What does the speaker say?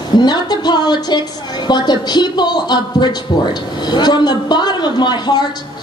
Not the politics, but the people of Bridgeport. From the bottom of my heart,